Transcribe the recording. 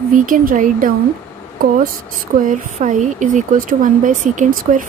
We can write down cos square phi is equals to 1 by secant square.